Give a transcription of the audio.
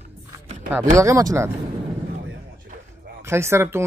Ha, bu yog'i ham ochiladi. Qaysi tarafdan?